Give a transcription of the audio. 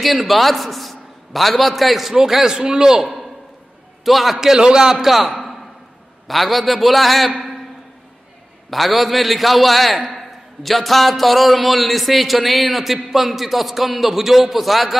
लेकिन बात भागवत का एक श्लोक है, सुन लो तो अक्केल होगा आपका। भागवत में बोला है, भागवत में लिखा हुआ है, जथा तरल मोल निषेचनेन तिप्पंति तत्स्कंद भुजोपशाखा।